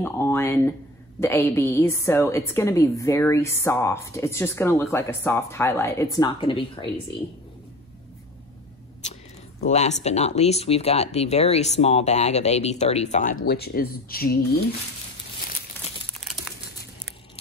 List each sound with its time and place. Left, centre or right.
0.0 s a woman's voice: centre
9.7 s speech: left
13.5 s speech: left
16.2 s crumpling: centre